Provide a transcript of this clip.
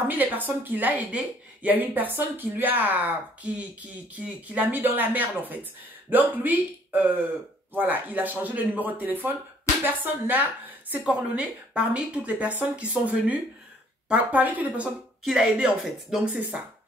Parmi les personnes qui l'a aidé, il y a une personne qui l'a mis dans la merde en fait. Donc lui, voilà, il a changé de numéro de téléphone. Plus personne n'a ses coordonnées parmi toutes les personnes qui sont venues, parmi toutes les personnes qu'il a aidé en fait. Donc c'est ça.